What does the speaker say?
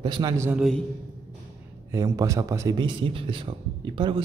Personalizando aí, é um passo a passo aí bem simples, pessoal. E para